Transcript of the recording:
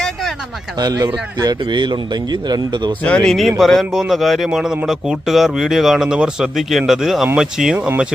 വേണം മക്കളെ. നല്ല വൃത്തിയായിട്ട് വെയിലുണ്ടെങ്കിൽ 2 ദിവസം. ഞാൻ ഇനിയും പറയാൻ പോകുന്ന കാര്യമാണ് നമ്മുടെ കൂട്ടുകാർ വീഡിയോ കാണുന്നവർ ശ്രദ്ധിക്കേണ്ടത്. അമ്മച്ചിയും അമ്മച്ചി.